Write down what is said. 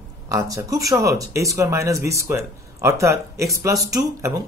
আচ্ছা, খুব সহজ, a square minus b square, অর্থাৎ x plus 2 এবং